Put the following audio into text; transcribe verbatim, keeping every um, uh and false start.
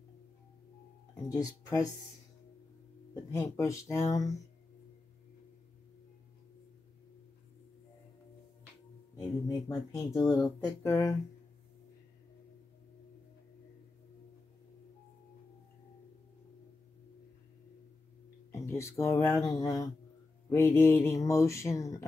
And just press the paintbrush down. Maybe make my paint a little thicker. And just go around in a radiating motion.